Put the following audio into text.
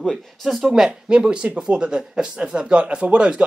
Work. So this is talking about, remember we said before that if a widow's got